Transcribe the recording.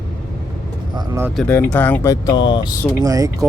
เราจะเดินทางไปต่อสุไหงโก